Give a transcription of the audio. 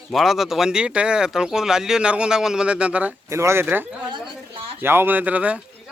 ಭಾಳ ಒಂದೀಟ್ ತಳ್ಕೋದಿಲ್ಲ. ಅಲ್ಲಿ ನರ್ಗುಂದಾಗ ಒಂದು ಬಂದೈತೆ ಅಂತಾರೆ. ಇಲ್ಲಿ ಒಳಗೈತ್ರಿ? ಯಾವ ಬಂದೈತ್ರಿ ಅದು?